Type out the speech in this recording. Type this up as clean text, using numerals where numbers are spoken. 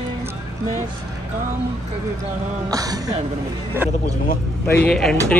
मैं काम कर रहा हूँ। मैं तो पूछ लूंगा। भाई ये एंट्री।